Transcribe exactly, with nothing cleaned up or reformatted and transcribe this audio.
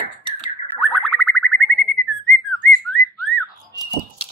(no speech)